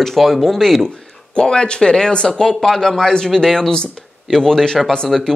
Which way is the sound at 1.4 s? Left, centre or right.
Left.